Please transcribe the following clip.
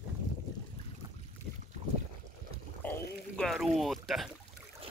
Oh, garota.